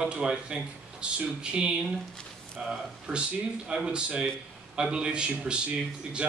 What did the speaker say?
What do I think Sue Keene perceived? I would say I believe she perceived exactly.